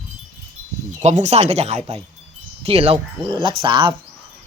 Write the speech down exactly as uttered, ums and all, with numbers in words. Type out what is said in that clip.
ความฟุ้งซ่านก็จะหายไป ที่เรารักษา